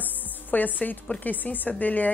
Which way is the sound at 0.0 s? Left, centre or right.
Left.